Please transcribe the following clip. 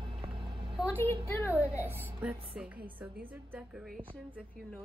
So what do you do with this? Let's see. Okay, so these are decorations. If you know.